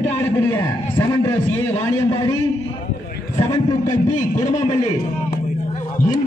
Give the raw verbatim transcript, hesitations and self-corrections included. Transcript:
ஆடக்கூடிய seven rose A Vaniyambadi, seven பூக்கள் B குருமாம்பள்ளி. இந்த.